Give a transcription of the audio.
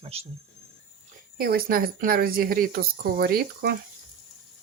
Смачні. І ось на розігріту сковорідку.